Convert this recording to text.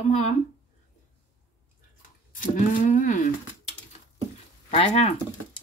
หอมๆ ไปค่ะ